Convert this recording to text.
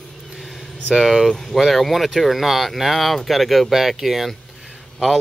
So whether I wanted to or not, now I've got to go back in all